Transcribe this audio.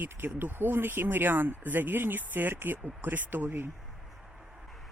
Свідків, духовних і мирян за вірність церкві у Христовій.